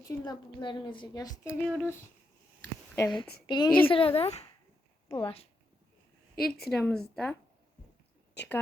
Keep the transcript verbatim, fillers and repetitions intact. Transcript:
Bütün labubularımızı gösteriyoruz. Evet. Birinci İlk- sırada bu var. İlk sıramızda.